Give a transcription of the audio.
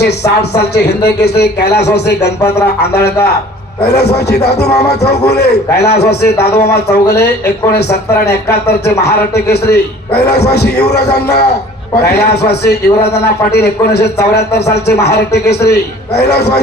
60 सालचे हिंद केसरी कैलासवासी गणपतराव आंधळकर. कैलासवासी दादू मामा चौगुले. कैलासवासी दादूमामा चौगले, 1970 आणि 71 चे महाराष्ट्र केसरी. कैलासवासी युवराजांना पाटील. कैलासवासी युवराजांना पाटील, 1974 सालचे महाराष्ट्र केसरी. कैलासवासी.